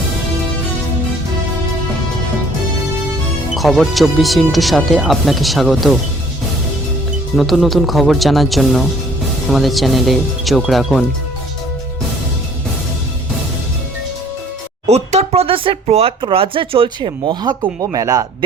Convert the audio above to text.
খবর 24 ইন্টুর সাথে আপনাকে স্বাগত। নতুন নতুন খবর জানার জন্য আমাদের চ্যানেলে চোখ রাখুন। উত্তরপ্রদেশের প্রয়াগরাজে চলছে মহাকুম্ভ মেলা।